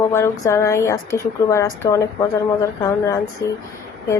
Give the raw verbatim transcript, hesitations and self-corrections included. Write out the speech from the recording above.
মোবারক জানাই। আজকে শুক্রবার, আজকে অনেক মজার মজার খাওয়ান রাঁধছি।